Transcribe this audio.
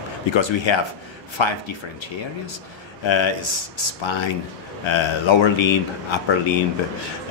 Because we have 5 different areas, is spine, lower limb, upper limb,